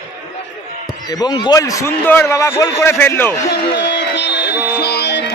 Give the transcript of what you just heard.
এবং গোল, সুন্দর বাবা গোল করে ফেললো। এবং